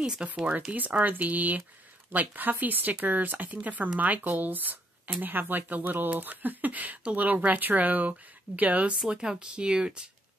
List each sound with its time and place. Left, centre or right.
0.0 s speech: centre
0.7 s speech: right
9.1 s speech: centre